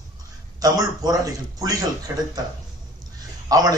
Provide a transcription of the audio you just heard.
தமிழ் போராளிகள் புலிகள் கிடைத்தன. அவனை.